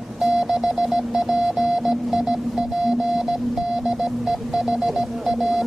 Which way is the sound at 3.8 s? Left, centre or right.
Centre.